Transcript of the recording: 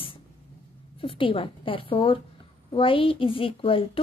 51. Therefore, y is equal to